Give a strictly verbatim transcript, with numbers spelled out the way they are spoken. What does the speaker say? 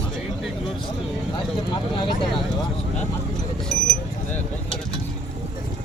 Ninety crores.